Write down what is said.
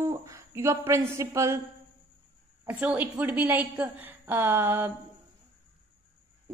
Your principal, so it would be like.